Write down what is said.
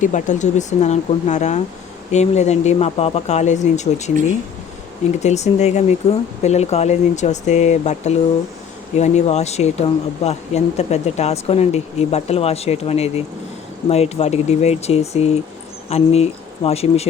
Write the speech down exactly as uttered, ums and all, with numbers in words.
బట్టలు చూపిస్తున్నాను అనుకుంటున్నారా? ఏం లేదండి, మా పాప కాలేజ్ నుంచి వచ్చింది. ఇంక తెలిసిందేగా మీకు, పిల్లలు కాలేజ్ నుంచి వస్తే బట్టలు ఇవన్నీ వాష్ చేయటం, అబ్బా ఎంత పెద్ద టాస్కోనండి ఈ బట్టలు వాష్ చేయటం అనేది. మరి వాటికి డివైడ్ చేసి అన్నీ వాషింగ్ మిషన్.